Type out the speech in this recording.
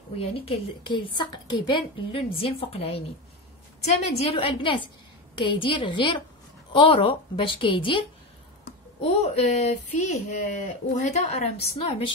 ويعني كيلصق، كيبان اللون مزيان فوق العينين. الثمن ديالو البنات كيدير غير اورو باش كيدير، و فيه وهذا راه مصنوع ماشي.